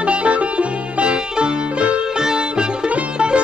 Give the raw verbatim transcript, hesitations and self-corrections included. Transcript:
(no speech)